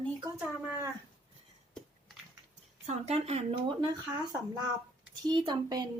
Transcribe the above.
นี้ก็จะมา สอนการอ่านโน้ตนะคะสำหรับที่จำเป็น